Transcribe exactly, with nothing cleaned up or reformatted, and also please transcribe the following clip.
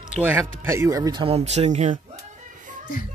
Do I have to pet you every time I'm sitting here?